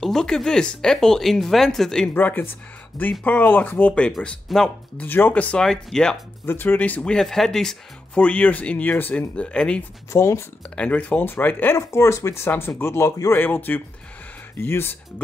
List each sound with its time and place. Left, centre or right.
0.0 s speech: centre
2.1 s speech: left
4.5 s speech: centre
4.9 s speech: left; by 6.1 s centre
6.4 s speech: left
7.2 s speech: centre; by 9.2 s left
9.3 s speech: centre
10.1 s speech: left
10.8 s speech: centre